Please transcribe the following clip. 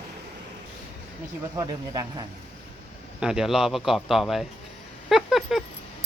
ไม่คิดว่าท่อเดิมจะดังขนาดนี้ เดี๋ยวรอประกอบต่อไป